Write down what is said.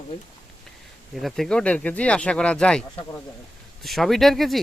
এটা থেকেও 1.5 কেজি আশা করা যায়। আশা করা যায়। তো সবই 1.5 কেজি?